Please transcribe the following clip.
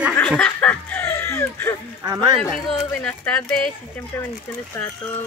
Amanda. Hola amigos, buenas tardes y siempre bendiciones para todos.